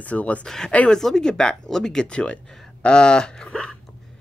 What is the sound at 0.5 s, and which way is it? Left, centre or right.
Speech, centre.